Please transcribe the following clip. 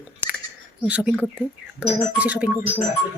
Shopping করতে। তো কিসে শপিং করবো?